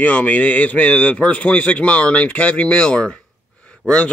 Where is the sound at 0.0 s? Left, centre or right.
Left.